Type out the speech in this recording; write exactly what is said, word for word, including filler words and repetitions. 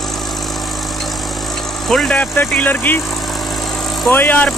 Full depth है tiller की, कोई आर।